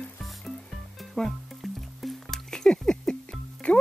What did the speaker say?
Come on. Come